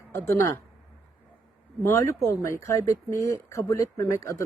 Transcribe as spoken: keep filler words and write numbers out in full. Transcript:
Adına, mağlup olmayı, kaybetmeyi kabul etmemek adına.